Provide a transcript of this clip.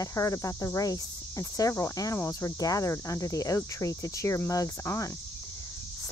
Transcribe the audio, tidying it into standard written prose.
Had heard about the race, and several animals were gathered under the oak tree to cheer Muggs on.